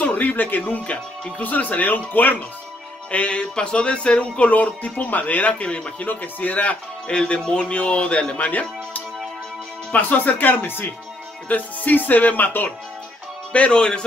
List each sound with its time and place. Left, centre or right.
0.0 s speech: left
3.1 s speech: left
5.5 s speech: centre
6.0 s speech: left
8.4 s speech: left
13.5 s speech: left